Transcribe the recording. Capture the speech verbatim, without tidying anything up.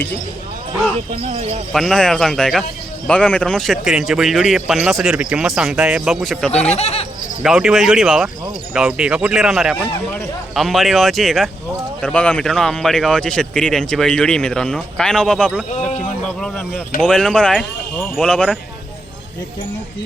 पन्नास हजार सांगताय का? बघा मित्रांनो, शेतकऱ्यांची बैलजोडी आहे, पन्नास हजार रुपये किंमत सांगताय. बघू शकता तुम्ही, गावठी बैलजोडी बाबा. गावठी आहे का? कुठले राहणार आहे आपण? अंबाडे गावाचे आहे का? तर बघा मित्रांनो, अंबाडे गावाचे शेतकरी, त्यांची बैलजोडी आहे मित्रांनो. काय नाव बाबा आपलं? लक्ष्मण बाबुराव धनगर. मोबाईल नंबर आहे? बोला बरं. एक्क्याण्णव.